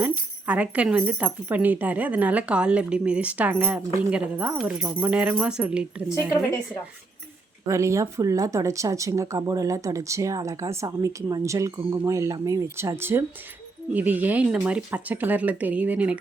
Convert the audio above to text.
அரக்கன் வந்து தப்பு பண்ணிட்டாரு, அதனால காலில் இப்படி மிதிச்சிட்டாங்க அப்படிங்கிறத தான் அவர் ரொம்ப நேரமாக சொல்லிட்டு இருந்தார். வழியாக ஃபுல்லாக தொடச்சாச்சுங்க. கபோர்டெல்லாம் தொடச்சி அழகாக சாமிக்கு மஞ்சள் குங்குமம் எல்லாமே வச்சாச்சு. இது ஏன் இந்த மாதிரி பச்சை கலரில் தெரியுதுன்னு எனக்கு.